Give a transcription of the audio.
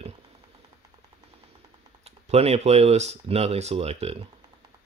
Plenty of playlists, nothing selected.